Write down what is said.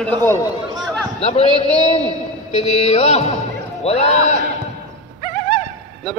The ball. Number 18, tinira. Wala. Number